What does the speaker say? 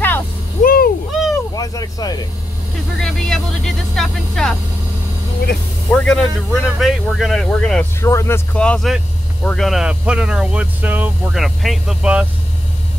House. Woo! Woo! Why is that exciting? Because we're going to be able to do the stuff and stuff. We're going to renovate. We're gonna shorten this closet. We're going to put in our wood stove. We're going to paint the bus.